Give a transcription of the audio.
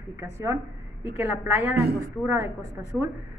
Y que la playa de Angostura de Costa Azul.